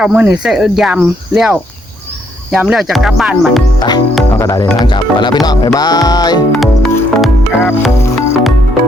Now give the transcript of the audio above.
มื้อนี้ใส่ยำแล้ว ยำแล้วจะกลับบ้านมัน ไปเอากระดาษเดินทางกลับไปแล้วพี่น้องบ๊ายบาย ครับ